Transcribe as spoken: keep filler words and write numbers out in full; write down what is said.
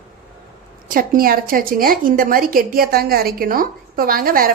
சட்னி அரைச்சாச்சுங்க. இந்த மாதிரி கெட்டியாக தாங்க அரைக்கணும். இப்போ வாங்க வேறு.